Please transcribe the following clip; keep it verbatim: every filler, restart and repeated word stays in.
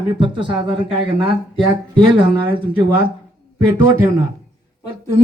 आम्ही फक्त साधारण काय करणार, त्यात तेल घालणार आणि तुमची वाद पेटवत ठेवणार. पण तुम्ही.